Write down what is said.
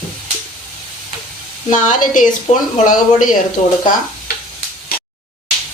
4 teaspoon മുളക് പൊടി ചേർത്ത് കൊടുക്കാം.